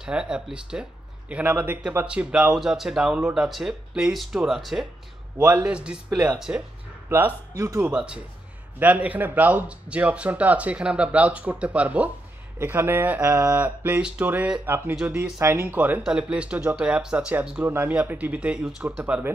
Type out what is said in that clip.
হ্যাঁ, অ্যাপ লিস্টে এখানে আমরা দেখতে পাচ্ছি ব্রাউজ আছে, ডাউনলোড আছে, প্লে স্টোর আছে, ওয়্যারলেস ডিসপ্লে আছে, প্লাস ইউটিউব আছে। দেন এখানে ব্রাউজ যে অপশনটা আছে এখানে আমরা ব্রাউজ করতে পারবো। এখানে প্লে স্টোরে আপনি যদি সাইন ইন করেন তাহলে প্লে স্টোর যত অ্যাপস আছে অ্যাপসগুলো নামিয়ে আপনি টিভিতে ইউজ করতে পারবেন।